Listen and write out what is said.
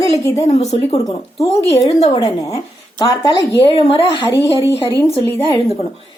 குழந்தைகளுக்கு இதை நம்ம சொல்லிக் கொடுக்கணும். தூங்கி எழுந்த உடனே கார்த்தால 7 முறை ஹரி ஹரி ஹரின்னு சொல்லி தான் எழுந்துக்கணும்.